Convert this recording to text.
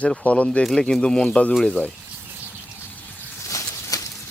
ফলন দেখলে কিন্তু মনটা জুড়ে যায়।